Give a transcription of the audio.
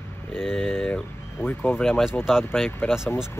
O recovery é mais voltado para recuperação muscular.